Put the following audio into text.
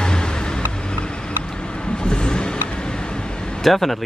Definitely.